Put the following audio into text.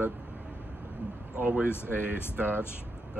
Always a starch.